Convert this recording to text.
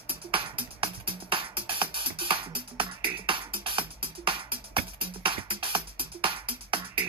(no speech)